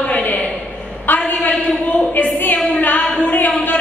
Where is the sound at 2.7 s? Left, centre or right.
Left.